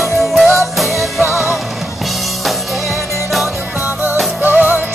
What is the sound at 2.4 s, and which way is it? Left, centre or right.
Music, centre.